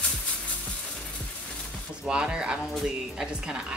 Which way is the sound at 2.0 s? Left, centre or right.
Centre.